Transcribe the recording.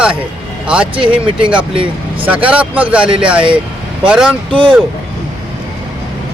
आहे. आजची ही मीटिंग आपली सकारात्मक झालेली आहे, परंतु.